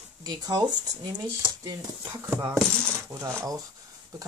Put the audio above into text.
Gekauft, nämlich den Packwagen oder auch bekannt.